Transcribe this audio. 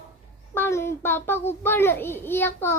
Paano yung papa ko? Paano iiyak ka?